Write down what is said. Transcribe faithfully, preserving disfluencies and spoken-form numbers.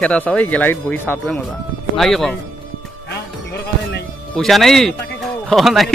এটা চাওঁ, এই গেলাৰীত বহি চাওঁটোৱে মজা। নাই কি কওঁ? পইচা নাই। অঁ, নাই।